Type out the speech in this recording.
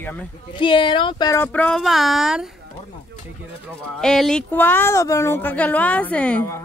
Quiero, pero probar el licuado, pero nunca que lo hacen.